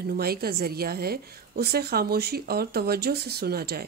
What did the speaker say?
रहनुमाई का ज़रिया है, उसे खामोशी और तवज्जो से सुना जाए।